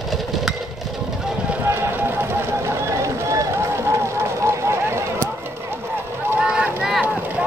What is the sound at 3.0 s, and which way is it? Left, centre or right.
Run, right.